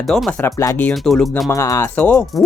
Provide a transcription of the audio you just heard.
Masarap lagi yung tulog ng mga aso.